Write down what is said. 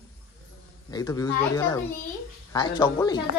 ଏଇ ତ ଭ୍ୟୁଜ୍ ବଢ଼ିଗଲା। ଆଉ ହାଏ ଚଗଲି।